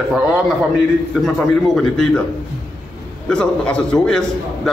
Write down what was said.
Van, oh, mijn familie, dus mijn familie mogen niet eten. Dus als het zo is, dan.